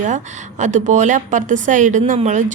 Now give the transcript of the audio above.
അതുപോലെ അപ്പുറത്തെ സൈഡും നമ്മൾ.